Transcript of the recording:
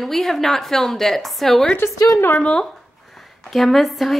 We have not filmed it, so we're just doing normal. Gemma's so